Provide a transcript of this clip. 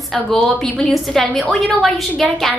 Ago, people used to tell me, oh, you know what, you should get a Canon.